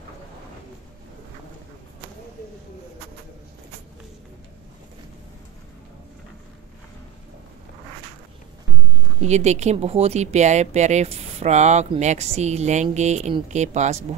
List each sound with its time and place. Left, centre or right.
9.2 s speech: right